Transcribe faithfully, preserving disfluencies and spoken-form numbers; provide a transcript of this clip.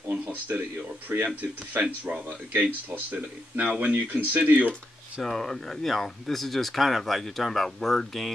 On hostility, or a preemptive defense rather, against hostility. Now, when you consider your So, you know, this is just kind of like you're talking about word games.